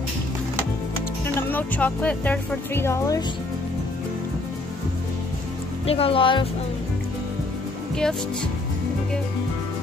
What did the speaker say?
And the milk chocolate, they're for $3. They got a lot of gifts.